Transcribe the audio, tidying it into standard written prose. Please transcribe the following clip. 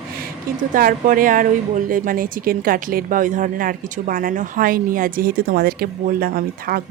কিন্তু তারপরে আর ওই বললে মানে চিকেন কাটলেট বা ওই ধরনের আর কিছু বানানো হয়নি। আর যেহেতু তোমাদেরকে বললাম আমি থাকবো।